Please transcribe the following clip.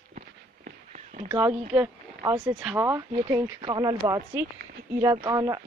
Գագիկը ասեց հա, եթե ինքը կանալ բացի, իրա